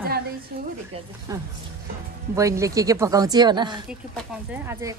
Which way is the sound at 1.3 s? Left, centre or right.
Centre.